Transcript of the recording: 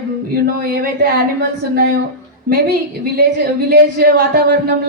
ఏవైతే యానిమల్స్ ఉన్నాయో, maybe village వాతావరణంలో.